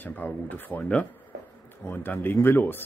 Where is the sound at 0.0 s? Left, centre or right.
Left.